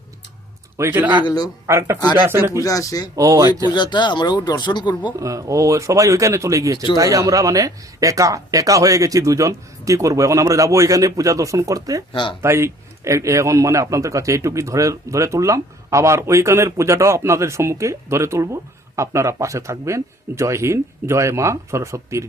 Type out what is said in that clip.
ওইখানে চলে গেল। আরেকটা পূজা আছে নাকি? পূজা আছে। ও, ওই পূজাটা আমরাও দর্শন করব। ও, সবাই ওইখানে চলে গিয়েছে, তাই আমরা মানে একা একা হয়ে গেছি দুজন। কি করব এখন? আমরা যাবো ওইখানে পূজা দর্শন করতে। হ্যাঁ। তাই এখন মানে আপনাদের কাছে এইটুকুই ধরে ধরে তুললাম। আবার ওইখানের পূজাটাও আপনাদের সম্মুখে ধরে তুলবো। আপনারা পাশে থাকবেন। জয় হিন্দ, জয় মা সরস্বতীর।